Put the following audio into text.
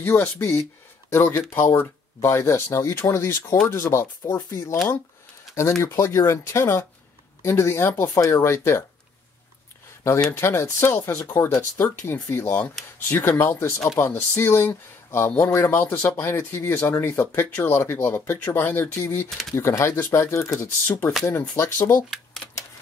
USB, it'll get powered by this. Now each one of these cords is about 4 feet long, and then you plug your antenna into the amplifier right there. Now the antenna itself has a cord that's 13 feet long, so you can mount this up on the ceiling. One way to mount this up behind a TV is underneath a picture. A lot of people have a picture behind their TV. You can hide this back there because it's super thin and flexible.